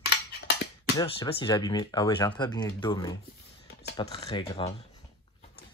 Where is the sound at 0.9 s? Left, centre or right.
Centre.